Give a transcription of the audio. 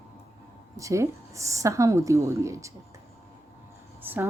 असे 6 मोती ओवून घ्यायचे आहेत. 6.